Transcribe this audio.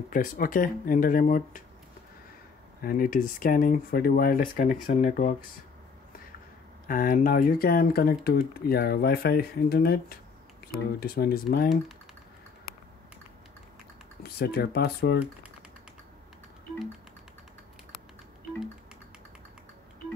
Press OK in the remote, and it is scanning for the wireless connection networks. And now you can connect to your Wi-Fi internet. So this one is mine. Set your password.